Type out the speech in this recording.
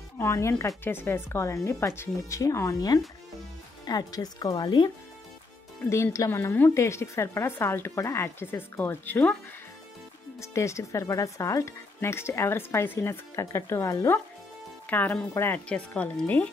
Onion cut చేసి వేసుకోవాలండి. పచ్చిమిర్చి, ఆనియన్ యాడ్ చేసుకోవాలి. దీంట్లో మనము టేస్ట్కి సరిపడా సాల్ట్ కూడా యాడ్ చేసేసుకోవచ్చు. టేస్ట్కి సరిపడా సాల్ట్. నెక్స్ట్ ఎవరి స్పైసీనెస్కి తగ్గట్టు వాళ్ళు కారం కూడా యాడ్ చేసుకోవాలండి.